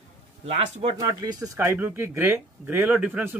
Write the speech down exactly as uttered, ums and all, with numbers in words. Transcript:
Last but not least sky blue కి grey. గ్రేలో difference.